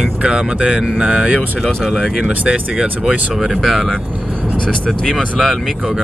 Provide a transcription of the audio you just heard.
Ning ka ma teen jõusaali osale kindlasti eestikeelse voice-over'i peale, sest et viimasel ajal Mikoga.